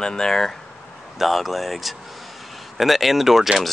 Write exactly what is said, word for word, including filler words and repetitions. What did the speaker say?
In there, dog legs, and the and the door jambs.